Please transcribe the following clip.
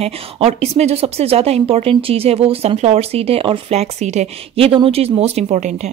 और इसमें जो सबसे ज़्यादा इंपॉर्टेंट चीज़ है वो सनफ्लावर सीड है और फ्लैक्स सीड है। ये दोनों चीज़ मोस्ट इंपॉर्टेंट है।